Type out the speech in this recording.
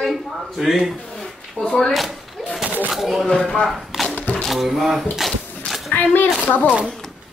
Sí. ¿Pozole o lo demás? Lo demás. I made a bubble.